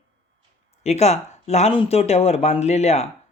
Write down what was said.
एका लहान उंचवट्यावर बांधलेल्या.